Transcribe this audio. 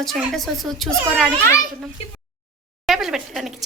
వచ్చాయంటే సో చూసుకోవడానికి వెళ్తున్నాం, చేపలు పెట్టడానికి.